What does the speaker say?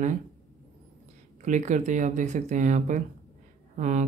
है। क्लिक करते ही आप देख सकते हैं यहाँ पर।